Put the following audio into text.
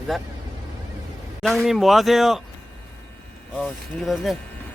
사장님 뭐 하세요? 신기한데.